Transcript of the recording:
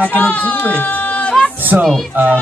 Not gonna do it. So,